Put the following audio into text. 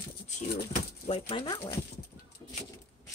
to wipe my mat with.